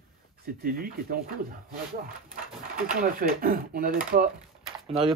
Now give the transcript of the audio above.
C'était lui qui était en cause. D'accord. Qu'est-ce qu'on a fait? On n'arrivait